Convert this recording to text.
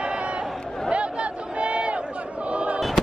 Eu canto meu corpo.